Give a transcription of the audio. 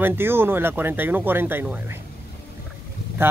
21 en la 4149. Está